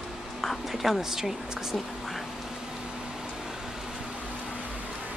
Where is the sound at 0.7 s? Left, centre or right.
Centre.